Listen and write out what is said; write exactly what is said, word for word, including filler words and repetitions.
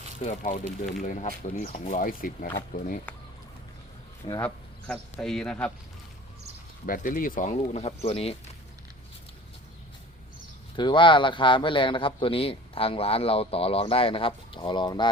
เครื่องเพลาเดิมๆเลยนะครับ ตัวนี้ของร้อยสิบนะครับ ตัวนี้ นี่นะครับคัสซีนะครับ แบตเตอรี่สองลูกนะครับ ตัวนี้ ถือว่าราคาไม่แรงนะครับ ตัวนี้ทางร้านเราต่อรองได้นะครับ ต่อรองได้